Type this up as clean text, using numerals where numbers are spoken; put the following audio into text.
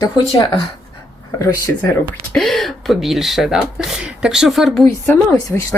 Хто хоче гроші заробити побільше, да? Так що фарбуй сама, ось вийшла.